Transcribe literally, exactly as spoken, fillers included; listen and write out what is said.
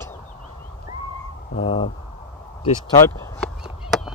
Uh, disc type.